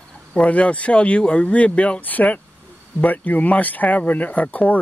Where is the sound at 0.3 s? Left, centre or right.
Left.